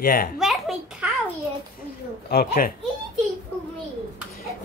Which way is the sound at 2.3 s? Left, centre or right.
Left.